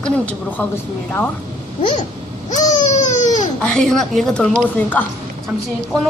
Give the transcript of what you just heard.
크림집으로 가겠습니다. 아, 얘가 덜 먹었으니까 잠시 꺼놓.